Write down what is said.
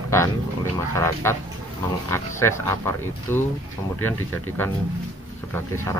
Oleh masyarakat mengakses APAR itu kemudian dijadikan sebagai sarana.